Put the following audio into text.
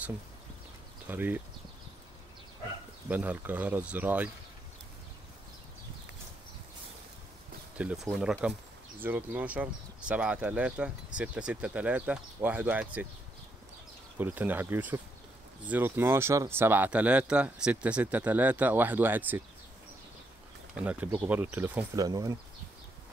طريق بنها القاهرة الزراعي. تليفون رقم 012 73 663 116. قول التاني يا حاج يوسف. 012 73 663 116. أنا هكتب لكم برضو التليفون في العنوان.